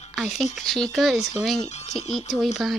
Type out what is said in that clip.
I think Chica is going to eat Toy Bonnie.